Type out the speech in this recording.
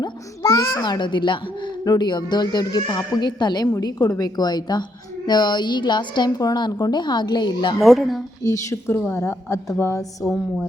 Miss ಮಾಡೋದಿಲ್ಲ. ನೋಡಿ, ಅದು ಅಲ್ಲದೆ ಅವ್ರಿಗೆ ಪಾಪುಗೆ ತಲೆ ಮುಡಿ ಕೊಡಬೇಕು ಆಯಿತಾ. ಈಗ ಲಾಸ್ಟ್ ಟೈಮ್ ಕೊಡೋಣ ಅಂದ್ಕೊಂಡೆ, ಆಗಲೇ ಇಲ್ಲ. ನೋಡೋಣ, ಈ ಶುಕ್ರವಾರ ಅಥವಾ ಸೋಮವಾರ.